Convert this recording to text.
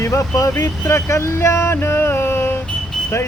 शिव पवित्र कल्याण.